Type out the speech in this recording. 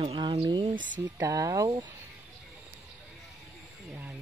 Ang aming sitaw. Yan.